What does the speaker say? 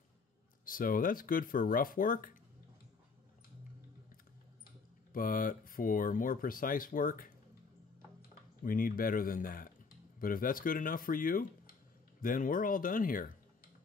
So that's good for rough work, but for more precise work, we need better than that. But if that's good enough for you, then we're all done here.